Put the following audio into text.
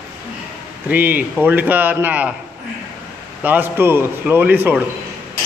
3, hold करना. Last 2, slowly सोड.